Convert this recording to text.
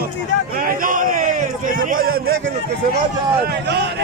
¡Traidores! Que se vayan, déjenlos que se vayan.